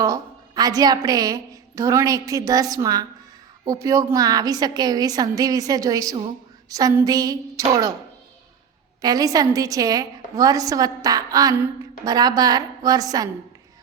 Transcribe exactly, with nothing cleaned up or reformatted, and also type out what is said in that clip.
આજે આપણે ધોરણ એકથી દસમાં ઉપયોગમાં આવી શકે એવી સંધિ વિશે જોઈશું. સંધિ છોડો. પહેલી સંધિ છે વર્ષ વત્તા અન બરાબર વર્ષન.